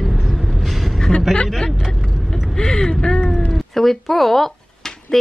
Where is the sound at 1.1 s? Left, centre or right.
Centre.